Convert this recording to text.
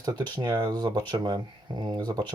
Estetycznie zobaczymy.